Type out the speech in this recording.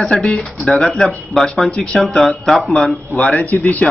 यासाठी ढगातल्या बाष्पांची क्षमता, तापमान, वाऱ्याची दिशा.